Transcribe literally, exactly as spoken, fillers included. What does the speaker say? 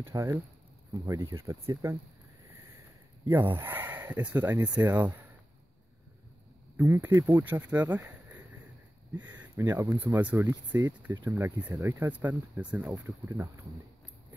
Teil vom heutigen Spaziergang. Ja, es wird eine sehr dunkle Botschaft werden. Wenn ihr ab und zu mal so Licht seht, das ist dem Lucky sehr Leuchthalsband. Wir sind auf der Gute Nacht Runde.